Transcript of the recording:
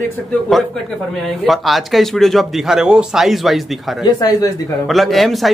देख सकते हो, उरेफ कट के फर्मे आएंगे। और आज का इस वीडियो जो आप दिखा रहे हो वो साइज वाइज दिखा रहे हैं। ये साइज वाइज दिखा रहा हूँ, मतलब एम साइज।